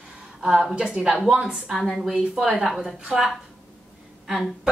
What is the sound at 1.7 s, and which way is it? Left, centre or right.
A woman's voice, centre.